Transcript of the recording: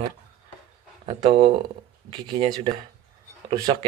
Atau giginya sudah rusak.